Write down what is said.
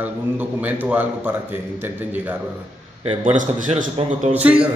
Algún documento o algo para que intenten llegar, ¿verdad? En buenas condiciones, supongo, todos los que llegaron.